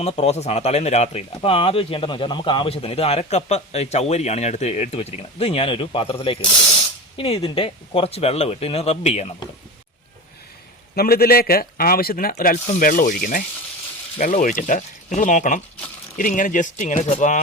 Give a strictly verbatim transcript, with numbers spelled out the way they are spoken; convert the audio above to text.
പ്രോസസ്സാണ് തലേന്ന് രാത്രിയിൽ. അപ്പോൾ ആദ്യം ചെയ്യേണ്ടതെന്ന് വെച്ചാൽ നമുക്ക് ആവശ്യത്തിന് ഇത് അരക്കപ്പ് ഏ, ചൗവരിയാണ് ഞാൻ എടുത്ത് എടുത്ത് വെച്ചിരിക്കുന്നത്. ഇത് ഞാനൊരു പാത്രത്തിലേക്ക് എടുത്തിരിക്കുന്നത്. ഇനി ഇതിന്റെ കുറച്ച് വെള്ളം ഇട്ട് ഇതിനെ റബ്ബ് ചെയ്യാം നമുക്ക്. നമ്മളിതിലേക്ക് ആവശ്യത്തിന് ഒരല്പം വെള്ളം ഒഴിക്കുന്നേ. വെള്ളം ഒഴിച്ചിട്ട് നിങ്ങൾ നോക്കണം, ഇതിങ്ങനെ ജസ്റ്റ് ഇങ്ങനെ ചെറുതാ.